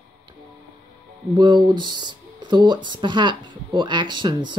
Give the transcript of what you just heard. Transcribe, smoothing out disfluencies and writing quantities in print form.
World's thoughts, perhaps, or actions.